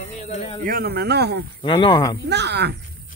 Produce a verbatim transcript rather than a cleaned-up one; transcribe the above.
Yo no me enojo. ¿No enoja? No.